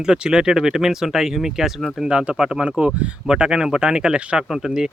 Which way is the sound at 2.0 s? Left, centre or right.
Centre.